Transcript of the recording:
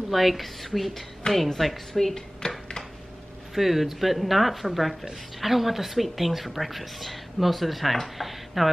Like sweet things, like sweet foods, but not for breakfast. I don't want the sweet things for breakfast most of the time. Now, I